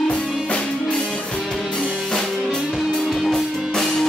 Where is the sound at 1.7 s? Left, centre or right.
Centre.